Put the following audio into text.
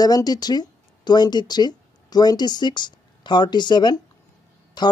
73, 23, 26, 37.